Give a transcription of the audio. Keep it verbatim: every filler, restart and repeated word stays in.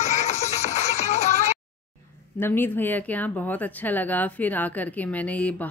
नवनीत भैया के यहाँ बहुत अच्छा लगा। फिर आकर के मैंने ये।